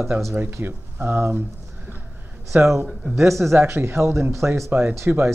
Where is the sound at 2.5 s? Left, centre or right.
Right.